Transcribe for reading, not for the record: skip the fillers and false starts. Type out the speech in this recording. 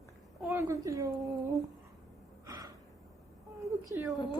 어이구 귀여워. 어이구 귀여워.